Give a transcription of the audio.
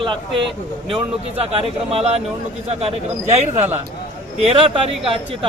लागते. निवडणुकीचा कार्यक्रम आला, निवडणुकीचा कार्यक्रम जाहीर झाला. 13 तारीख आजची.